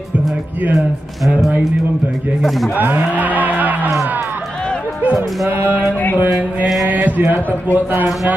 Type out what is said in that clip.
Bahagia, raine wong bahagia ngene iki. Seneng, mrenges ya, tepuk tangan.